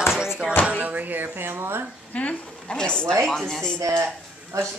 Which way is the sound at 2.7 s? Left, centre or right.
Centre.